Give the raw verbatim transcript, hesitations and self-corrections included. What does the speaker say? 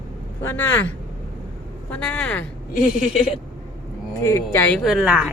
พ่อหน้าพ่อหน้า ถือใจเพิ่นหลาย.